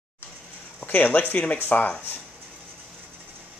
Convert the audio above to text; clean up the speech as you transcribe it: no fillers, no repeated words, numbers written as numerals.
Okay, I'd like for you to make 5.